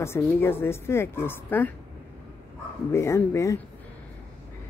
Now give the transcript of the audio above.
Las semillas de este, aquí está. Vean, vean.